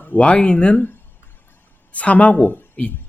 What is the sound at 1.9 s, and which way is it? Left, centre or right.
A woman's voice, left.